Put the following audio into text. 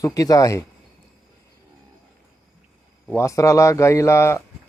चुकीचा आहे. वासराला, गाईला.